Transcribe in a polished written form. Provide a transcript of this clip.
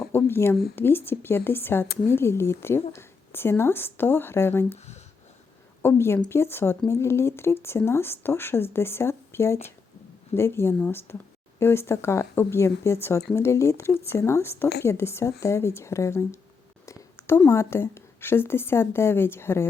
Об'єм 250 мл, ціна 100 гривень. Об'єм 500 мл, ціна 165,90. І ось така об'єм 500 мл, ціна 159 гривень. Томати 69 гривень.